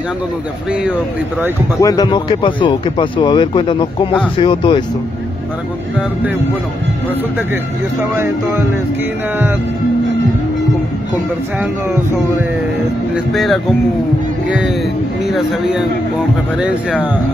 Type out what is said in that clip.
Llegándonos de frío, pero hay Cuéntanos qué pasó, a ver, cuéntanos cómo sucedió todo esto. Para contarte, bueno, resulta que yo estaba en toda la esquina conversando sobre la espera, cómo, qué miras habían con referencia.